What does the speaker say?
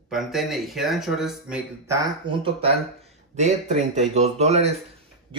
Pantene y Head and Shoulders me da un total de $32.